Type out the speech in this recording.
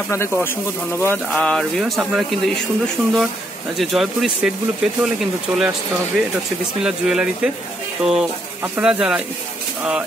আপনাদেরকে অসংখ্য ধন্যবাদ। আর ভিউয়ার্স, আপনারা কিন্তু এই সুন্দর সুন্দর যে জয়পুরি সেটগুলো পেতে হলে কিন্তু চলে আসতে হবে, এটা হচ্ছে বিসমিল্লাহ জুয়েলারিতে। তো আপনারা যারা